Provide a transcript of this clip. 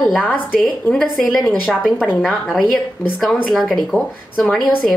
Last day இந்த சேலில் நீங்கள் shopping பண்ணீங்கன்னா நிறைய டிஸ்கவுண்ட்ஸ்லாம் கிடைக்கும். ஸோ மணியும் சேவ்.